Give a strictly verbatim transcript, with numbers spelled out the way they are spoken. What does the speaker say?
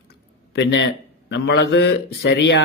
പിന്നെ നമ്മളത് ശരിയാ.